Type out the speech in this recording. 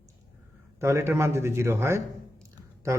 তাহলে এটার মান যদি জিরো হয়, তাহলে।